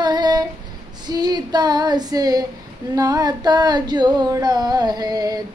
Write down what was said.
है, सीता से नाता जोड़ा है।